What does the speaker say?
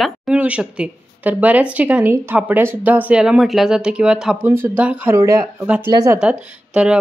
मिळू शकते. तर बऱ्याच ठिकाणी थापड्यासुद्धा असं याला म्हटलं जातं किंवा थापूनसुद्धा खारोड्या घातल्या जातात. तर.